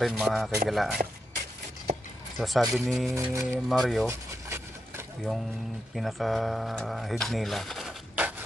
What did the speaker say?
Rin mga kaigalaan. So sabi ni Mario, yung pinaka head nila.